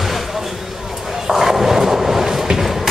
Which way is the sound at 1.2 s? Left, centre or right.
Centre.